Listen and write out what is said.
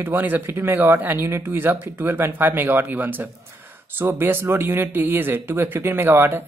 1 is a 15 megawatt and unit 2 is a 12.5 megawatt given छ। So base load unit is to be 15 megawatt.